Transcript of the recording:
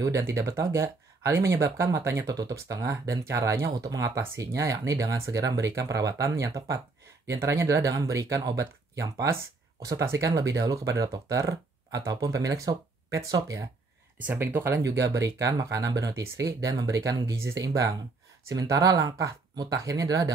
Dan tidak bertenaga. Hal ini menyebabkan matanya tertutup setengah dan caranya untuk mengatasinya yakni dengan segera memberikan perawatan yang tepat. Di antaranya adalah dengan memberikan obat yang pas, konsultasikan lebih dahulu kepada dokter ataupun pemilik pet shop ya. Di samping itu kalian juga berikan makanan bernutrisi dan memberikan gizi seimbang. Sementara langkah mutakhirnya adalah